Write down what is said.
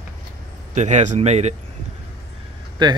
That hasn't made it.